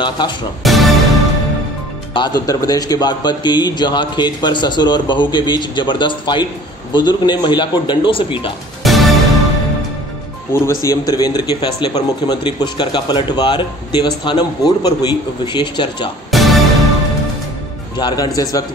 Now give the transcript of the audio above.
अनाथाश्रम। बात उत्तर प्रदेश के बागपत की, जहां खेत पर ससुर और बहू के बीच जबरदस्त फाइट, बुजुर्ग ने महिला को डंडों से पीटा। पूर्व सीएम त्रिवेंद्र के फैसले पर मुख्यमंत्री पुष्कर का पलटवार, देवस्थानम बोर्ड पर हुई विशेष चर्चा। झारखंड से इस वक्त।